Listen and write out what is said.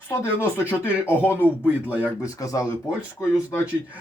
194 огону в бидла, як би сказали польською, значить.